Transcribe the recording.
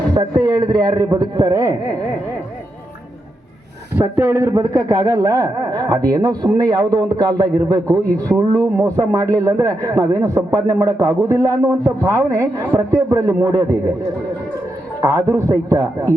ಸತ್ಯ ಹೇಳಿದ್ರೆ ಯಾರ್ರೀ ಬದುಕ್ತಾರೆ? ಸತ್ಯ ಹೇಳಿದ್ರೆ ಬದುಕಕ್ಕಾಗಲ್ಲ. ಅದೇನೋ ಸುಮ್ಮನೆ ಯಾವುದೋ ಒಂದು ಕಾಲದಾಗ ಇರಬೇಕು. ಈಗ ಸುಳ್ಳು ಮೋಸ ಮಾಡಲಿಲ್ಲ ಅಂದ್ರೆ ನಾವೇನೋ ಸಂಪಾದನೆ ಮಾಡೋಕ್ಕಾಗೋದಿಲ್ಲ ಅನ್ನುವಂಥ ಭಾವನೆ ಪ್ರತಿಯೊಬ್ಬರಲ್ಲಿ ಮೂಡೋದಿದೆ. ಆದರೂ ಸಹಿತ.